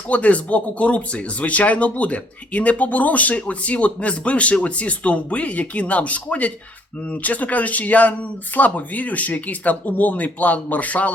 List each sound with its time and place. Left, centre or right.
0.1 s speech: left